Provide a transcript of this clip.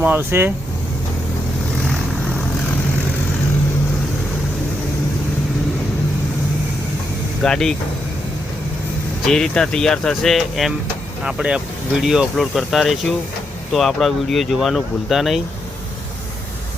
આવશે. ગાડી જે રીતના તૈયાર થશે એમ આપણે વિડીયો અપલોડ કરતા રહીશું, તો આપણા વિડીયો જોવાનું ભૂલતા નહીં.